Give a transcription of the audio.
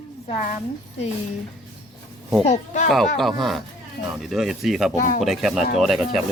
34 6995อ้าวนี่เด้อ FC ครับผมผู้ใดแคปหน้าจอได้ก็แคป.